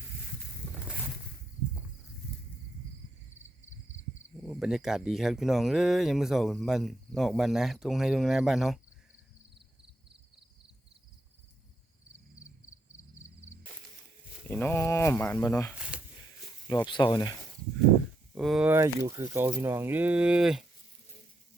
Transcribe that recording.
โอ้บรรยากาศดีครับพี่น้องเอ้ยยังมื้อเช้าบ้านนอกบ้านนะตรงให้ตรงนาบ้านเฮา นี่เนาะหมานบ่เนาะ รอบเช้าเนี่ย เอ้ยอยู่คือเก่าพี่น้องเอ้ย